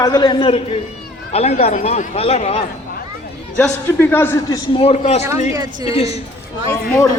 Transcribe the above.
அதில் என்ன இருக்கு? அலங்காரமா, கலரா? Just because it is more costly, it is more.